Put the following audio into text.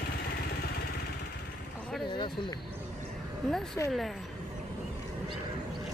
சொல்லு. என்ன சொல்ல?